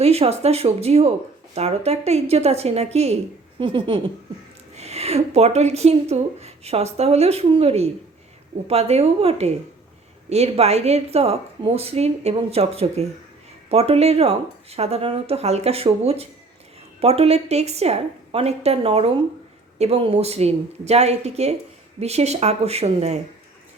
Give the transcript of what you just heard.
ওই সস্তা সবজি হোক, তারও তো একটা ইজ্জত আছে নাকি? পটল কিন্তু সস্তা হলেও সুন্দরী, উপাদেয়ও বটে। এর বাইরের ত্বক মসৃণ এবং চকচকে। পটলের রং সাধারণত হালকা সবুজ। পটলের টেক্সচার অনেকটা নরম এবং মসৃণ, যা এটিকে বিশেষ আকর্ষণ দেয়।